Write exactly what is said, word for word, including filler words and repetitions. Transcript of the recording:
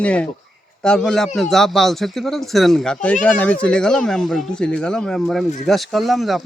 নিয়ে তারপরে আপনি যা বাল ছেড়তে পারেন ছেড়েন ঘাট। এই কারণে আমি চলে গেলাম মেম্বার একটু চলে গেলাম। মেম্বার আমি জিজ্ঞাসা করলাম যে।